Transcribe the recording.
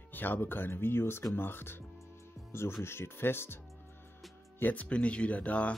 Ich habe keine Videos gemacht. So viel steht fest. Jetzt bin ich wieder da.